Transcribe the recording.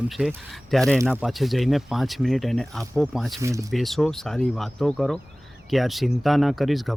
છે, ત્યારે એના પાસે જઈને 5 મિનિટ એને આપો, 5 મિનિટ બેસો, સારી વાતો કરો કે યાર, ચિંતા ના કરીશ.